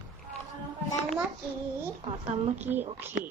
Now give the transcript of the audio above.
แต่เมื่อกี้ อ๋อตามเมื่อกี้ โอเค